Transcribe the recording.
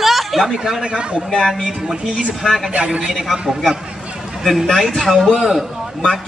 ย้ำอีกครั้งนะครับผมงานมีถึงวันที่ 25 กันยายนนี้นะครับผมกับ The Night Tower Market.